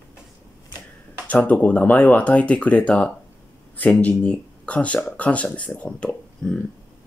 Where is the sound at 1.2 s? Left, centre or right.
Centre.